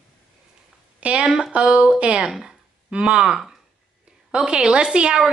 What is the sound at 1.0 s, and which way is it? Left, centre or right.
A woman's voice, right.